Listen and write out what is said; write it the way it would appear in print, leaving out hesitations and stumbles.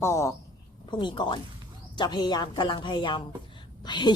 ปอกพวกนี้ก่อน จะพยายามกำลังพยายาม